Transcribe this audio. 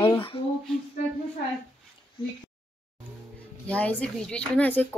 यहाँ ऐसे बीच बीच में ना ऐसे।